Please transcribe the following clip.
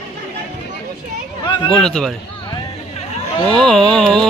গোল হতে পারে। ও।